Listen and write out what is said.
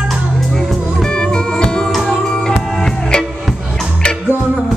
Gonna.